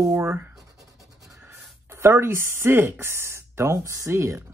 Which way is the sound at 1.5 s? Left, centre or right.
Right.